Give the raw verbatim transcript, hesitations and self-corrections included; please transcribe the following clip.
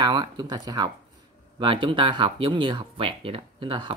Á, chúng ta sẽ học và chúng ta học giống như học vẹt vậy đó, chúng ta học.